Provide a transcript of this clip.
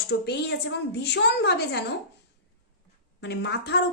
পেয়েই যাচ্ছে এবং ভীষণভাবে যেন মানে মাথার।